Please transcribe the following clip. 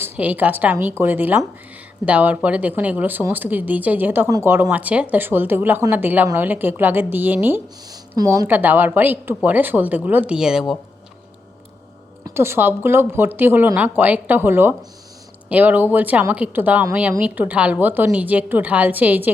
এই কাজটা আমি করে দিলাম। দেওয়ার পরে দেখুন এগুলো সমস্ত কিছু দিয়েছে, যেহেতু এখন গরম আছে তাই সলতেগুলো এখন আর দিলাম না, হলে কেকগুলো আগে দিয়ে নিই। মোমটা দেওয়ার পরে একটু পরে সলতেগুলো দিয়ে দেবো। তো সবগুলো ভর্তি হলো না, কয়েকটা হলো। এবার ও বলছে আমাকে একটু দাও, আমি একটু ঢালবো। তো নিজে একটু ঢালছে। এই যে।